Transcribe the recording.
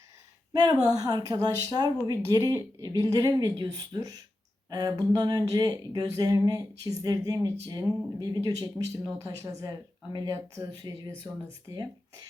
Merhaba arkadaşlar, bu bir geri bildirim videosudur. Bundan önce gözlerimi çizdirdiğim için bir video çekmiştim, no touch lazer ameliyatı süreci ve sonrası diye.